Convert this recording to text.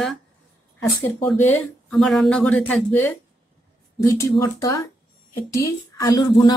আজকের পর্বে আমার রান্নাঘরে থাকবে দুইটি ভর্তা, একটি আলুর ভুনা।